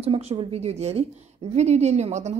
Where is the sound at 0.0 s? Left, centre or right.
Right.